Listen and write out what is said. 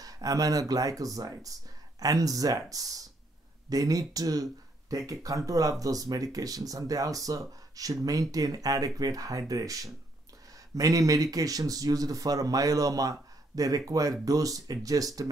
Aminoglycosides, NSAIDs. They need to take a control of those medications, and they also should maintain adequate hydration. Many medications used for myeloma, they require dose adjustment.